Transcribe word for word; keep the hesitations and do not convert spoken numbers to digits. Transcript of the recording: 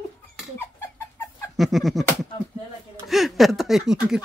Esta Ingrid.